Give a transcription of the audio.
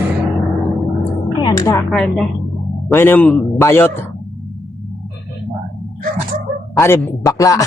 Ay, anda ka na. May nang bayot. Adi, bakla.